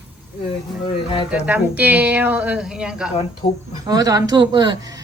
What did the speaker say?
เออเออ จะตำเจวเอออิหยังก็ ตอนทุบ โอ้ตอนทุบเออ